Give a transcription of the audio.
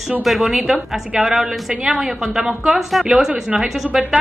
Súper bonito, así que ahora os lo enseñamos y os contamos cosas. Y luego eso, que se nos ha hecho súper tarde.